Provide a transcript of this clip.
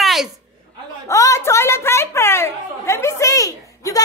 Guys. Oh, toilet paper. Let me see. You got.